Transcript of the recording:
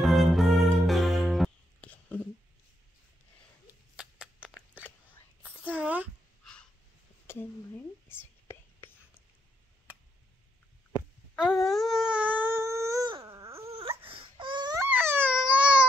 Good morning, sweet baby.